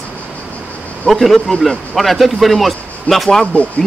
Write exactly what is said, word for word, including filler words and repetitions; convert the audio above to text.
Okay, no problem. All right, thank you very much. Now for Agbo. You